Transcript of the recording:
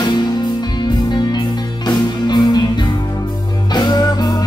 Purple.